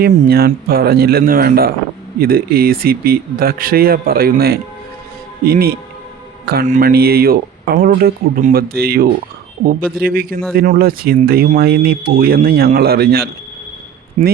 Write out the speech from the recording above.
ഞാൻ പറഞ്ഞില്ലെന്ന് വേണ്ട. ഇത് ACP ദക്ഷയ പറയുന്നേ. ഇനി കൺമണിയെയോ അവളുടെ കുടുംബത്തെയോ ഉപദ്രവിക്കുന്നതിനുള്ള ചിന്തയുമായി നീ പോയെന്ന് ഞങ്ങൾ അറിഞ്ഞാൽ നീ